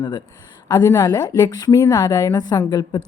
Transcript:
അതിനാൽ ലക്ഷ്മി നാരായണ സങ്കല്പ.